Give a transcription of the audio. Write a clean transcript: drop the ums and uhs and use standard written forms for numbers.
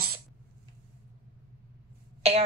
S. A.